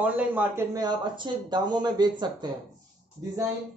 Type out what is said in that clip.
Online market में आप अच्छे दामों में बेच सकते हैं। डिज़ाइन।